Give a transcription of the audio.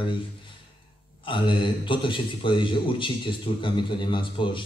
Ale toto všetci povedali, že určite s Turkami to nemá spoločné.